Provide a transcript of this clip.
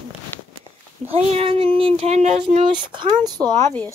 I'm playing on the Nintendo's newest console, obviously.